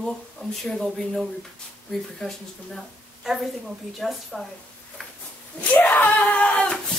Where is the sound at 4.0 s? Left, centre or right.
Centre.